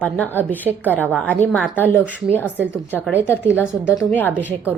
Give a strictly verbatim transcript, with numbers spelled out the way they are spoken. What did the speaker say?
बाप्पांना अभिषेक करावा आणि माता लक्ष्मी असेल तुमच्याकडे तर तिला सुद्धा तुम्ही अभिषेक करू.